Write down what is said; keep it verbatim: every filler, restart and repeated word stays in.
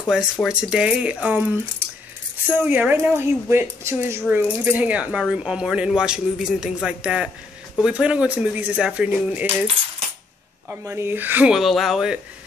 Quest for today. Um, so yeah, right now he went to his room. We've been hanging out in my room all morning, watching movies and things like that. But we plan on going to movies this afternoon if our money will allow it.